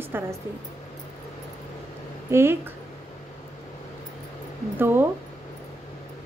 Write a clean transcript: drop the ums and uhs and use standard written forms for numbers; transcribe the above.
इस तरह से 1 2।